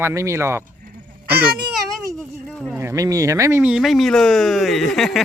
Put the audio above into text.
วันไม่มีหรอก มันอยู่ นี่ไงไม่มีจริงๆด้วย ไม่มีเห็นไหมไม่มีไม่มีเลย